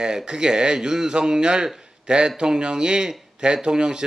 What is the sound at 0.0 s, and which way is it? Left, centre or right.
Speech, right.